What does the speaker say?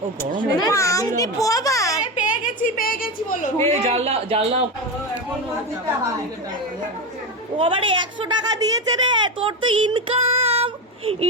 ও গরম। আংটি পোবা। পেয়ে গেছি, পেয়ে গেছি বলো। এই জানলা জানলা। ও আবার 100 টাকা দিয়েছে রে, তোর তো ইনকাম।